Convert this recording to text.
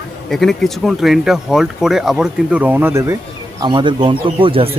এখানে কিছুক্ষণ ট্রেনটা হল্ট করে আবার কিন্তু রওনা দেবে আমাদের গন্তব্য।